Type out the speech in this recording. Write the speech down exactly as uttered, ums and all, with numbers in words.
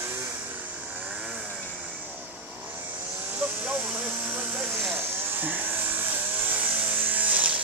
She looked you over, Liz. She wasn't taking that.